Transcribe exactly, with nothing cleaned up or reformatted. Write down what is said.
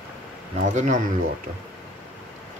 Now the normal water.